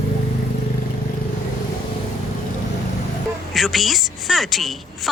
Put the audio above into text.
Rupees 30.